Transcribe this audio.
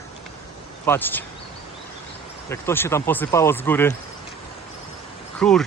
Patrzcie, jak to się tam posypało z góry.